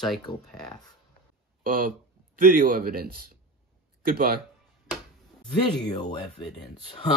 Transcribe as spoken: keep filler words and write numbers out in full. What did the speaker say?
Psychopath. Uh, video evidence. Goodbye. Video evidence, huh?